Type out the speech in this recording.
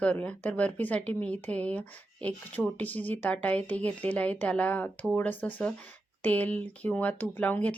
करूया. तर बर्फीसाठी मी इथे एक छोटीशी जी ताट आहे ते घेतलेलं आहे, त्याला थोडंसं असं तेल किंवा तूप लावून घेतलं.